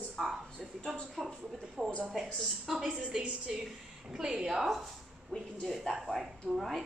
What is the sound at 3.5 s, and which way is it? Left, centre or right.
A woman's voice, centre.